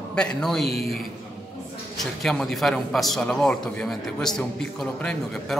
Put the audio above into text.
Beh, noi cerchiamo di fare un passo alla volta, ovviamente. Questo è un piccolo premio che però